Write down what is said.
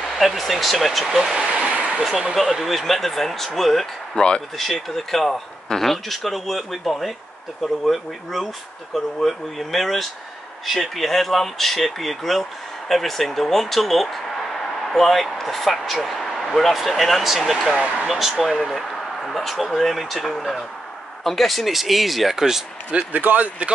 Everything's symmetrical, because what we've got to do is make the vents work with the shape of the car. They've not just got to work with bonnet, they've got to work with roof, they've got to work with your mirrors, shape of your headlamps, shape of your grille, everything. They want to look like the factory. We're after enhancing the car, not spoiling it, and that's what we're aiming to do now. I'm guessing it's easier because the guy